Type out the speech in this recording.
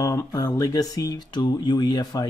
Legacy to UEFI.